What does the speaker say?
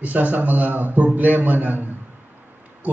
Isa sa mga problema ng